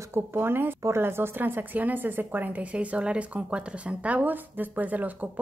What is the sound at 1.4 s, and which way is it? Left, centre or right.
A woman's voice, right.